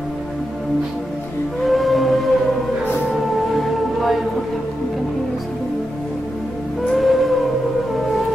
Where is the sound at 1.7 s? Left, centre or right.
Centre.